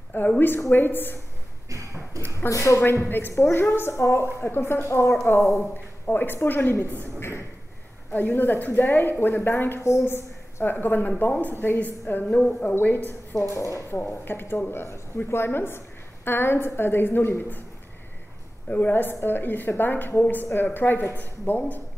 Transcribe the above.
Risk weights on sovereign exposures or exposure limits. You know that today, when a bank holds government bonds, there is no weight for capital requirements, and there is no limit. Whereas if a bank holds a private bond,